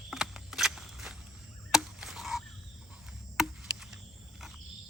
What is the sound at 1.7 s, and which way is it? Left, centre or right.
Frog, centre.